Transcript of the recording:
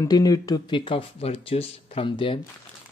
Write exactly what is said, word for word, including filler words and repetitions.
Continue to pick up virtues from them.